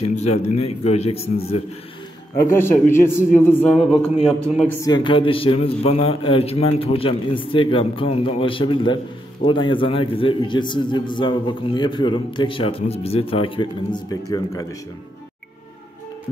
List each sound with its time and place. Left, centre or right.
0.0 s a man's voice: left
2.3 s a man's voice: centre